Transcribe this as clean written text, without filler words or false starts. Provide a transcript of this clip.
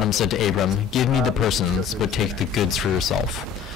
Said to Abram, "Give me the persons, but take the goods for yourself."